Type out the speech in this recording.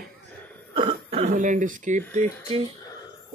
Landscape देख के।